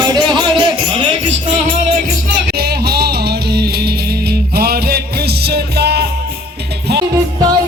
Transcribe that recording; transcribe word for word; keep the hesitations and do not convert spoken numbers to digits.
Hare Hare Hare Krishna Hare Krishna Hare Hare Krishna. Nitai.